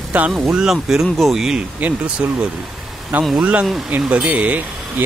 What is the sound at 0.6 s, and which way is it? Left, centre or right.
Speech, centre.